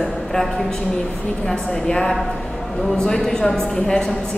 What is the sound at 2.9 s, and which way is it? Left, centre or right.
A woman's voice, centre.